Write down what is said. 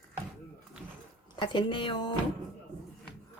다 됐네요.